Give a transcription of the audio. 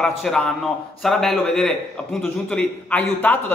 Abbracceranno. Sarà bello vedere appunto Giuntoli aiutato da